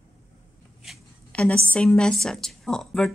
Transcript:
And the same method.